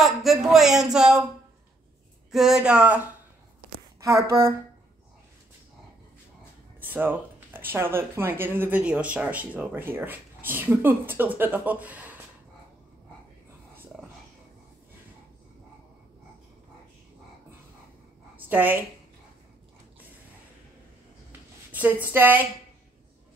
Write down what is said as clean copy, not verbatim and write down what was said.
Good boy, Enzo. Good, Harper. So, Charlotte, come on, get in the video, Char. She's over here. She moved a little. So, stay. Sit, stay.